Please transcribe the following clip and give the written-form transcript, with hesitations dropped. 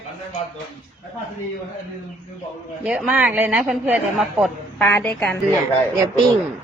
เยอะมากเลยนะเพื่อนๆ เดี๋ยวมาปลดปลาด้วยกันเนี่ย เดี๋ยวปิ้ง